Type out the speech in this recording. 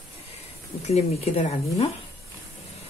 وتلمي كده العجينة.